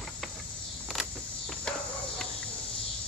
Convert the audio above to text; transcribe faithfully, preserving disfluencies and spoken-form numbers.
(no speech)